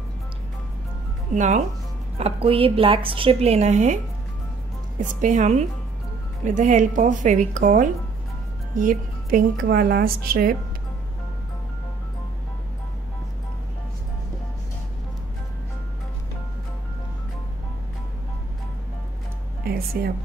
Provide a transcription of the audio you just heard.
Now आपको ये black strip लेना है, इस पे हम with the help of Fevicol ये पिंक वाला स्ट्रिप ऐसे।